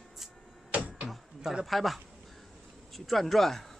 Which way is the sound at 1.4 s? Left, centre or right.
Centre.